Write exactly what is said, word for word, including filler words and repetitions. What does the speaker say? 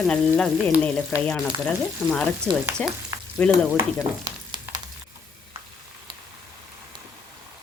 நல்லா வந்து எண்ணெயில் ஃப்ரை ஆன பிறகு நம்ம அரைச்சி வச்ச விழுதை ஊற்றிக்கணும்.